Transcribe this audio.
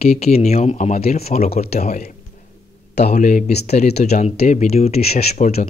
কী কী নিয়ম আমাদের ফলো করতে হয়। তাহলে বিস্তারিত জানতে ভিডিওটি শেষ পর্যন্ত।